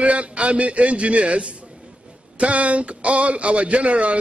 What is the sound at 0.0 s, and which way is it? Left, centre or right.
A man's voice, right.